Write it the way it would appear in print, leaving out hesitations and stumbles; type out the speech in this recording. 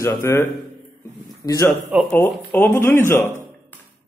Nicat, Nicat, əvə budur Nicat?